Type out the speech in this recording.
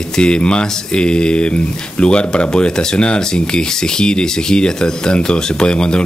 más lugar para poder estacionar sin que se gire y se gire hasta tanto se pueda encontrar un